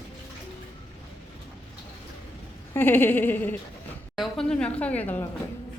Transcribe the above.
에어컨 좀 약하게 해달라 그래.